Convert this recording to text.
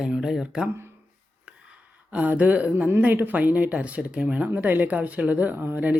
കൂടെ ചേർക്കാം. അത് നന്നായിട്ട് ഫൈനായിട്ട് അരച്ചെടുക്കുകയും വേണം. എന്നിട്ട് അതിലേക്ക് ആവശ്യമുള്ളത് 2